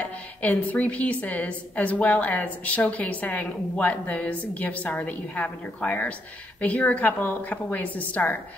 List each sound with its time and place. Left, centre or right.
0.0 s a woman's voice: centre